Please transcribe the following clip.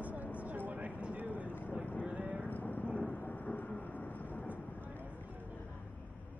So what I can do is, like, you're there. Boom, boom.